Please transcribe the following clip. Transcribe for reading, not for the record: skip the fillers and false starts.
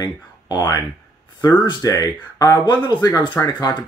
On Thursday. One little thing I was trying to contemplate.